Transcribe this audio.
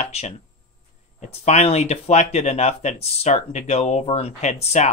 It's finally deflected enough that it's starting to go over and head south.